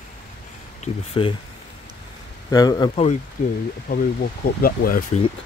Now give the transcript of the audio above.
To be fair. I'll probably walk up that way, I think.